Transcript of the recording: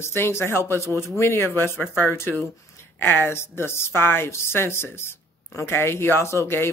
Things to help us, which many of us refer to as the five senses. Okay, he also gave